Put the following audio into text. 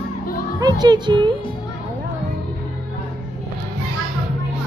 Hi, Gigi.